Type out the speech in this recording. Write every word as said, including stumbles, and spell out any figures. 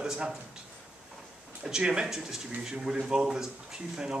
Has happened. A geometric distribution would involve us keeping on.